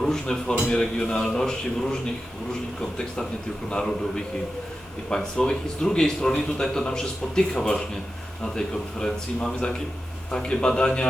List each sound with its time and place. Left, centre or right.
0.0 s a man's voice: centre
3.7 s a man's voice: centre